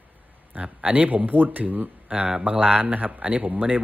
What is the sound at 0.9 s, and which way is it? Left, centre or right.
A man's voice, right.